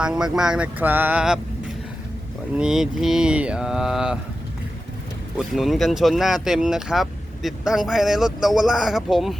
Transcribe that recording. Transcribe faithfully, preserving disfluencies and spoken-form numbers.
งมาก ๆ นะครับ วันนี้ที่เอ่อ อุดหนุนกันชนหน้าเต็มนะครับ ติดตั้งภายในรถนาวาร่าครับผม